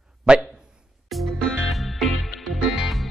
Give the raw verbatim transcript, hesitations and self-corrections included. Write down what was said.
Bye.